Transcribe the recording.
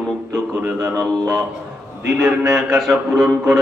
মুক্ত করে দেন আল্লাহ, দিলের ন্যাক আশা পূরণ করে।